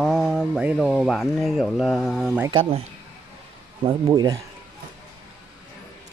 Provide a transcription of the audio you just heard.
Mấy đồ bán như kiểu là máy cắt này, máy bụi đây.